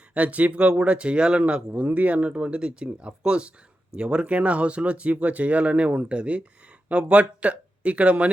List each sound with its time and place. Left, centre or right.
0.1 s speech: right